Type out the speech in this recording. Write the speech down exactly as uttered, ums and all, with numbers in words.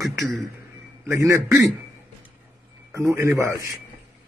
Culture. La Guinée birin anu élevage.